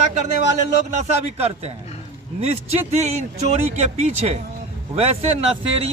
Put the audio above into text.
करने वाले लोग नशा भी करते हैं। निश्चित ही इन चोरी के पीछे वैसे नशेड़ियों।